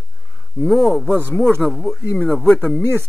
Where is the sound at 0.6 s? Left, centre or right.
Centre.